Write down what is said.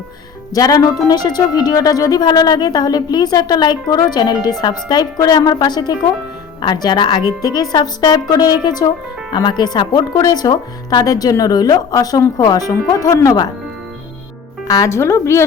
যারা নতুন এসেছো, ভিডিওটা যদি ভালো লাগে তাহলে প্লিজ একটা লাইক করো, চ্যানেলটি সাবস্ক্রাইব করে আমার পাশে থেকো। আর যারা আগের থেকেই সাবস্ক্রাইব করে রেখেছো, আমাকে সাপোর্ট করেছো, তাদের জন্য রইল অসংখ্য অসংখ্য ধন্যবাদ। আজ হলো।